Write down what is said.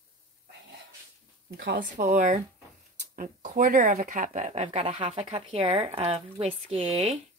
It calls for a quarter of a cup. I've got a half a cup here of whiskey.